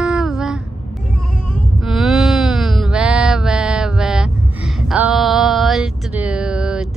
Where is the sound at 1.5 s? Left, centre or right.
Centre.